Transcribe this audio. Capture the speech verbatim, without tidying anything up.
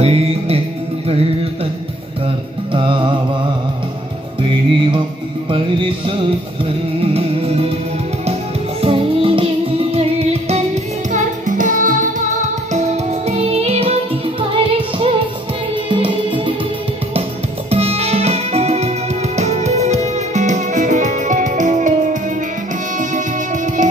സൈന്യങ്ങൾ തൻ കർത്താവാ ദൈവം പരിശുദ്ധൻ. സൈന്യങ്ങൾ തൻ കർത്താവാം ദൈവം പരിശുദ്ധൻ.